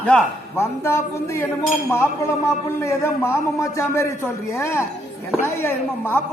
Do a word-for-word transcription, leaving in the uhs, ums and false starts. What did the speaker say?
வந்தா புந்து என்னமோ மாப்பிள்ள மாப்பிள்ளன்னு ஏதோ மாமா மச்சான் மாதிரி சொல்றியே, என்ன ஐயா என்னமோ மாப்பிள்ள.